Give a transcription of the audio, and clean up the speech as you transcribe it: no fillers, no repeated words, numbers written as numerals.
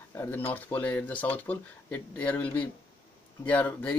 At the North Pole, at the South Pole, there will be, they are very